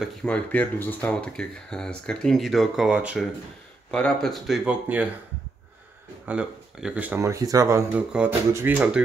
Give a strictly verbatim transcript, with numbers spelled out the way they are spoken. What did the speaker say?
Takich małych pierdów zostało, tak jak skirtingi dookoła, czy parapet tutaj w oknie, ale jakaś tam architrawa dookoła tego drzwi, ale to